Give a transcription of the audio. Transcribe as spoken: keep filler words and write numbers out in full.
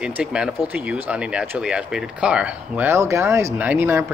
Intake manifold to use on a naturally aspirated car? Well, guys, ninety-nine percent.